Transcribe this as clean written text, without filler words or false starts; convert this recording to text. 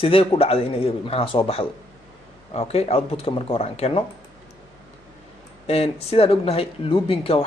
Sidee ku dhacday inay macnaha soo baxdo? Okay, outputka marka hore aan keenno. Sidaan ognahay, loopingka.